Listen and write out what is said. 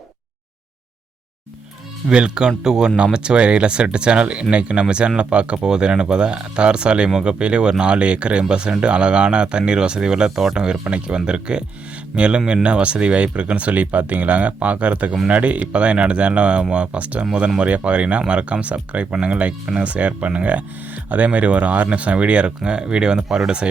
Welcome to ஒரு நமச்சிவாய் real estate channel. இன்றைக்கி நம்ம சேனலில் பார்க்க போவது என்னென்னு பார்த்தா, தார் சாலை முகப்பிலே ஒரு 4 ஏக்கர் 80 சென்ட் அழகான தண்ணீர் வசதி உள்ள தோட்டம் விற்பனைக்கு வந்திருக்கு. மேலும் என்ன வசதி வாய்ப்பு இருக்குன்னு சொல்லி பார்த்தீங்களாங்க. பார்க்குறதுக்கு முன்னாடி இப்போ தான் என்னோடய சேனலை ஃபஸ்ட்டு முதன் முறையாக பார்க்குறீங்கன்னா மறக்காமல் சப்ஸ்கிரைப் பண்ணுங்கள், லைக் பண்ணுங்கள், ஷேர் பண்ணுங்கள். அதேமாதிரி ஒரு 6 நிமிஷம் வீடியோ இருக்குங்க. வீடியோ வந்து ஃபார்வர்டு செய்ய.